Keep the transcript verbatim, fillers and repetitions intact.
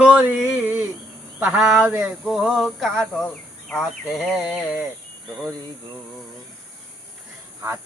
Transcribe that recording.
ধরি পাবে গো কাডল হাতে ধরি গো। হাতে।